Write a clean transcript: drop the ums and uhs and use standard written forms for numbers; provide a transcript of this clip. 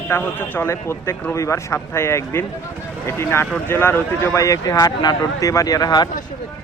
এটা হচ্ছে চলে প্রত্যেক রবিবার সপ্তাহে একদিন। এটি নাটোর জেলার ঐতিহ্যবাহী একটি হাট, নাটোর তেবাড়িয়ার হাট।